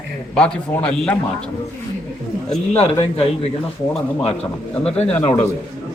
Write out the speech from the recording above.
ബാക്കി ഫോണെല്ലാം മാറ്റണം. എല്ലാവരുടെയും കയ്യിലിരിക്കുന്ന ഫോൺ അങ്ങ് മാറ്റണം. എന്നിട്ടേ ഞാൻ അവിടെ വരും.